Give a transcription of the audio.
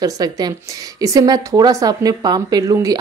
कर सकते हैं। इसे मैं थोड़ा सा अपने पाम पे लूँगी।